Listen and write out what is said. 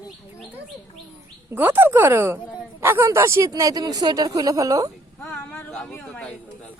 গোতল করো। এখন তো আর শীত নাই, তুমি সোয়েটার খুলে ফেলো।